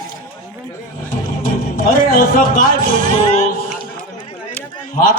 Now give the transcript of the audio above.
अरे, असं काय बोलतोस? हा.